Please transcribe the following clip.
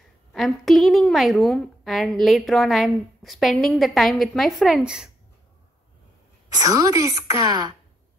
I am cleaning my room and later on I am spending the time with my friends. そうですか。